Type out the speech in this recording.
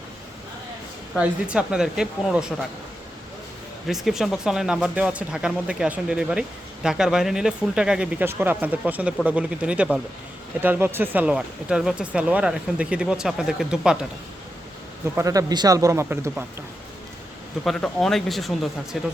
Price দিচ্ছে আপনাদেরকে 1500 টাকা। ডিসক্রিপশন বক্সে অনলাইন নাম্বার দেওয়া আছে। ঢাকার মধ্যে cash on delivery, ঢাকার বাইরে নিলে ফুল টাকা আগে বিকাশ করে আপনাদের পছন্দের প্রোডাক্টগুলো কিন্তু নিতে পারবে। এটা আসবে হচ্ছে সালোয়ার, এটা আসবে হচ্ছে সালোয়ার। আর এখন দেখিয়ে দিব হচ্ছে আপনাদেরকে দোপাট্টাটা। দোপাট্টাটা বিশাল বড় মাপের দোপাট্টা, দোপাট্টাটা অনেক বেশি সুন্দর থাকছে। এটা।